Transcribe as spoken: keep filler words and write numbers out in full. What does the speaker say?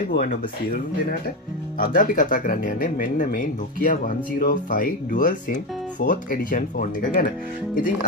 ආයුබෝවන් ඔබ සියලුම දෙනාට. අද අපි කතා කරන්න යන්නේ මෙන්න මේ Nokia one zero five dual SIM fourth edition phone එක ගැන. ඉතින්.